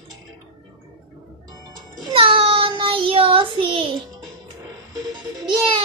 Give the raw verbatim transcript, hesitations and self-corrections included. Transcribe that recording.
No, no hay Yoshi. Bien.